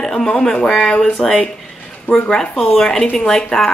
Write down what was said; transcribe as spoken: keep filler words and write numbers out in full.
A moment where I was like regretful or anything like that.